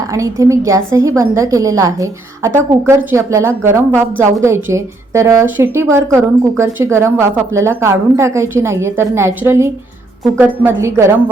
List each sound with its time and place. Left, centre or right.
0.1 s a woman's voice: centre